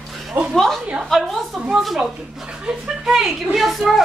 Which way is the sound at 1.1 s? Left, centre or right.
Centre.